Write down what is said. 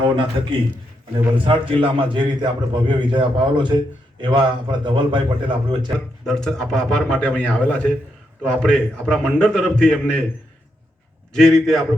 ના થકી અને વલસાડ જિલ્લામાં જે રીતે આપણે ભવ્ય વિજય અપાવેલો છે, એવા આપણા ધવલભાઈ પટેલ આપણી વચ્ચે દર્શન આપણા આભાર માટે અમે અહીંયા આવેલા છે. તો આપણે આપણા મંડળ તરફથી એમને જે રીતે આપણે.